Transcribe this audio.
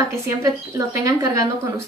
Para que siempre lo tengan cargando con ustedes.